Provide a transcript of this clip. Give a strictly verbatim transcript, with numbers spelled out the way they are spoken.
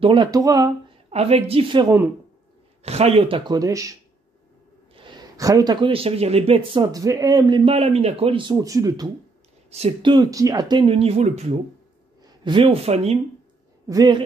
Dans la Torah avec différents noms. Chayot HaKodesh. Chayot HaKodesh, ça veut dire les bêtes saintes, V M, les Malaminakol, ils sont au-dessus de tout. C'est eux qui atteignent le niveau le plus haut. Veofanim,